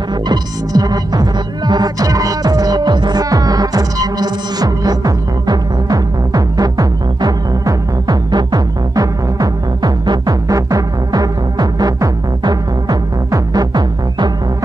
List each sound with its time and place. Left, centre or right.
0.3 s throbbing: right
13.3 s music: right